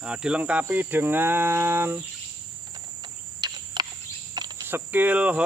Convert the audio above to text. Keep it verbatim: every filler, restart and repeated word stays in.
Nah, dilengkapi dengan skill.